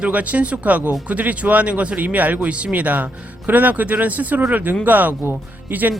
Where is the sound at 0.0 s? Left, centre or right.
Right.